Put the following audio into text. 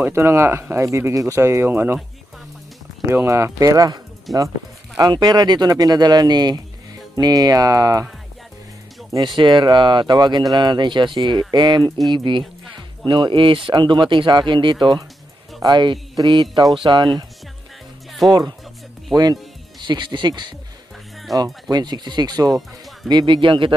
Ito na nga ay bibigay ko sa iyo yung ano, yung pera, no? Ang pera dito na pinadala ni Sir, tawagin na lang natin siya si MEB, no, is ang dumating sa akin dito ay 3,004.66. Oh, 0.66. So bibigyan kita.